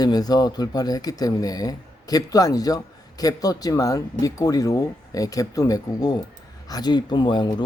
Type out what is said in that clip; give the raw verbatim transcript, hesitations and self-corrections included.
되면서 돌파를 했기 때문에 갭도 아니죠. 갭 떴지만 밑꼬리로 예, 갭도 메꾸고 아주 이쁜 모양으로.